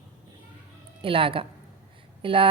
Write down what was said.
ఇలాగా ఇలా.